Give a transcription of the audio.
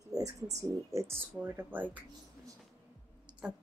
You guys can see it's sort of like a